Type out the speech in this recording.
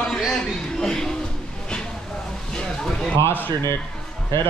Posture, Nick. Head